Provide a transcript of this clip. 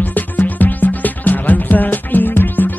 Avanza y.